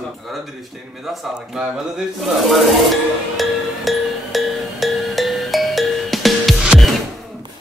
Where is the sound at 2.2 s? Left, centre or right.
Centre.